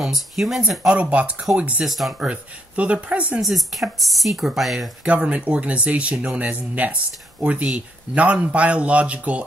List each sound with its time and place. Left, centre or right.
0.0 s speech: centre
1.8 s speech: centre
2.1 s speech: centre
3.3 s speech: centre
5.0 s speech: centre